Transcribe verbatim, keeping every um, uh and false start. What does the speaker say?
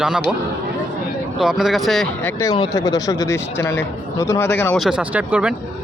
জানাবো। তো আপনাদের কাছে একটাই অনুরোধ থাকবে দর্শক, যদি চ্যানেলে নতুন হয়ে থাকেন অবশ্যই সাবস্ক্রাইব করবেন।